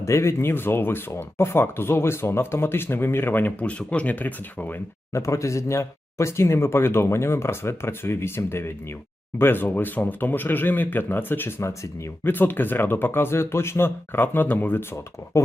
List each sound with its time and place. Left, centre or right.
0.0 s speech: left
3.7 s speech: centre
5.1 s speech: left
15.3 s speech: left